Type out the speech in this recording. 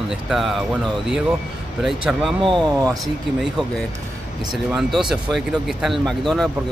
Donde está, bueno, Diego, pero ahí charlamos, así que me dijo que se levantó, se fue, creo que está en el McDonald's porque